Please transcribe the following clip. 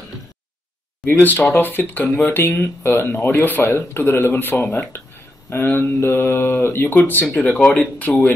We will start off with converting an audio file to the relevant format, and you could simply record it through